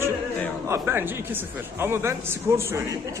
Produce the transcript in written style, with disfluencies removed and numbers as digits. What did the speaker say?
Eyvallah. Abi bence 2-0. Ama ben skor söyleyeyim.